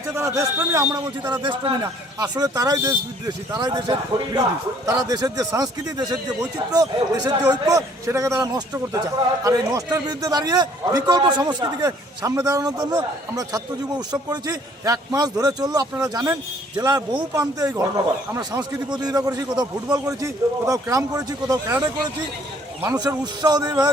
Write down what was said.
তারা দেশপ্রেমী, আমরা বলছি তারা দেশপ্রেমী না, আসলে তারাই দেশ বিদ্বেষী, তারাই দেশের বিরোধী। তারা দেশের যে সংস্কৃতি, দেশের যে বৈচিত্র্য, দেশের যে ঐক্য, সেটাকে তারা নষ্ট করতে চায়। আর এই নষ্টের বিরুদ্ধে দাঁড়িয়ে বিকল্প সংস্কৃতিকে সামনে দাঁড়ানোর জন্য আমরা ছাত্র যুব উৎসব করেছি। এক মাস ধরে চললো, আপনারা জানেন জেলার বহু প্রান্তে এই ঘটনা। আমরা সাংস্কৃতিক প্রতিযোগিতা করেছি, কোথাও ফুটবল করেছি, কোথাও ক্যারাম করেছি, কোথাও ক্যারাটে করেছি। মানুষের উৎসাহ দিয়ে।